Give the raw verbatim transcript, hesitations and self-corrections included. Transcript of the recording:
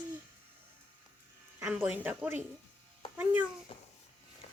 안 보인다, 구리. 안녕.